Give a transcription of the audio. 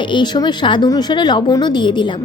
এই সময় স্বাদ অনুসারে লবণও দিয়ে দিলাম।